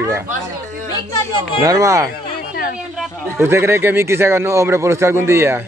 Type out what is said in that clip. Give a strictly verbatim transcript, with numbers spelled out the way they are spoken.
Norma, ¿usted cree que Miki se haga hombre por usted algún día?